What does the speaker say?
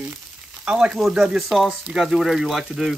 I like a little W sauce. You guys do whatever you like to do.